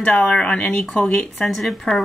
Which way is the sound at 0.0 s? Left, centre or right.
Left.